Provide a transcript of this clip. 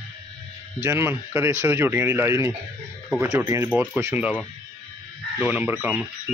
جینوئن کدے اسے تے جھوٹیاں دی لائی نہیں، کیونکہ جھوٹیاں چ بہت کچھ ہوندا وا، دو نمبر کم۔